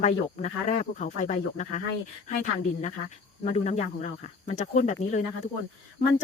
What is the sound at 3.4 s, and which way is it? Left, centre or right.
Speech, left.